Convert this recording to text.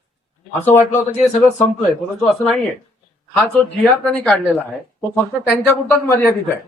असं वाटलं होतं की हे सगळं संपलंय, परंतु असं नाहीये. हा जो GR त्यांनी काढलेला आहे तो फक्त त्यांच्यापुरताच मर्यादित आहे.